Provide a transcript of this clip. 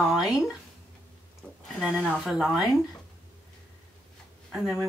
Line, and then another line, and then we